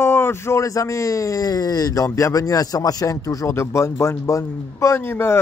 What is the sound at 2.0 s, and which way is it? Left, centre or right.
Speech, left.